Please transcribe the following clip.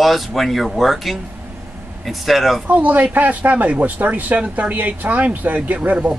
When you're working instead of... Oh, well, they passed how many? Was 37, 38 times to get rid of.